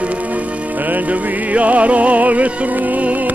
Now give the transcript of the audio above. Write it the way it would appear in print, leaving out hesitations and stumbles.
And we are always true.